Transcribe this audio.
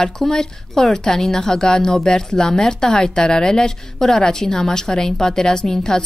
Հարգում էր, խորհրդարանի նախագահ Նորբերտ Լամերտը հայտարարել էր, որ առաջին համաշխարհային պատերազմի ընթացքում։